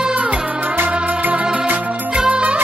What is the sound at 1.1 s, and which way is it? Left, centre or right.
Music, right.